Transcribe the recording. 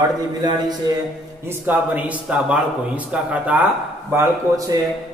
દોડતી બિલાડી છે. હિંચકા પર હિંચતા બાળકો, હિંચકા ખાતા બાળકો છે.